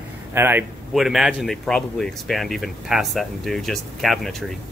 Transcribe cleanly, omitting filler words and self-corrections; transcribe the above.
And I would imagine they probably expand even past that and do just cabinetry.